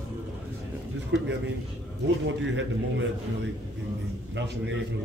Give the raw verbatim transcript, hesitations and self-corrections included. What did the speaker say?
Just quickly, I mean, what was going through your head the moment you know they, they, they announced your name from the